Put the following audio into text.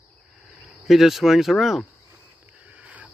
He just swings around.